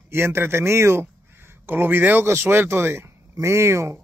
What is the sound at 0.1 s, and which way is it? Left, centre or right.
A man's voice, right.